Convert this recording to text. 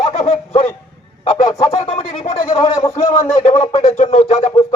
Sorry, আপনার Sachar committee রিপোর্টে যে ধরনের মুসলমানদের ডেভেলপমেন্টের জন্য যা যা প্রস্তাব।